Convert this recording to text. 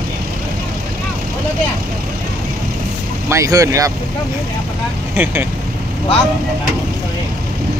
ไม่ขึ้นครับ